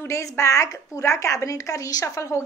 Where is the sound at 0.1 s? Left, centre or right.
Left.